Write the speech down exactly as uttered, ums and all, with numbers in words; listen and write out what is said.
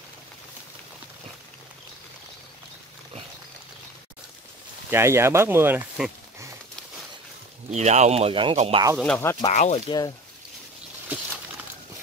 Chạy dạ bớt mưa nè. Gì đâu mà vẫn còn bão, tưởng đâu hết bão rồi chứ.